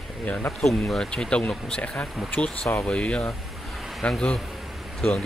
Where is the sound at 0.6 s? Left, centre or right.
Centre.